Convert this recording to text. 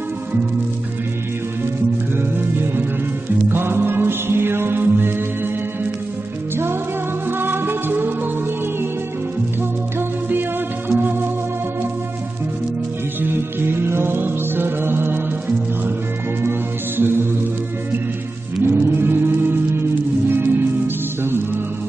그리운 그녀는 간 곳이 없네. 처량하게 주머니는 텅텅 비었고 잊을 길 없어라 달콤한 숲. Summer.